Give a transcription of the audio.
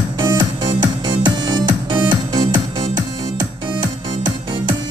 (no speech)